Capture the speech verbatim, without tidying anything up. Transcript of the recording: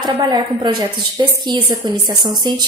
Trabalhar com projetos de pesquisa, com iniciação científica.